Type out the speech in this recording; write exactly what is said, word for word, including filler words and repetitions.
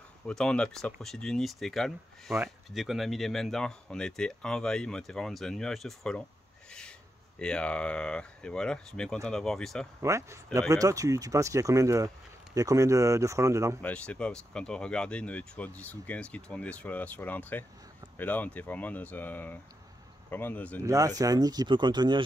Autant on a pu s'approcher du nid, c'était calme. Ouais. Puis dès qu'on a mis les mains dedans, on a été envahi, on était vraiment dans un nuage de frelons. Et, euh, et voilà, je suis bien content d'avoir vu ça. Ouais. D'après toi, tu, tu penses qu'il y a combien de, il y a combien de, de frelons dedans? Bah, je sais pas, parce que quand on regardait, il y en avait toujours dix ou quinze qui tournaient sur la, sur l'entrée. Et là, on était vraiment dans un, vraiment dans un nuage. Là, c'est un nid qui peut contenir.